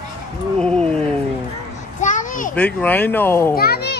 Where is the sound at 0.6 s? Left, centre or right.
Centre.